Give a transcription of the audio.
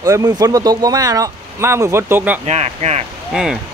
เอ้ย มื้อฝนบ่ตกบ่มาเนาะ มามื้อฝนตกเนาะ ยาก ยาก